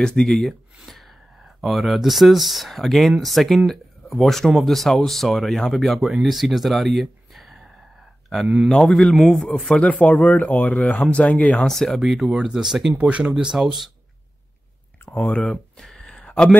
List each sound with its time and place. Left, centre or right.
0.0 s speech: centre
9.8 s speech: left; by 12.9 s centre
13.0 s speech: right
13.6 s speech: centre
15.0 s speech: left
15.5 s a sound: centre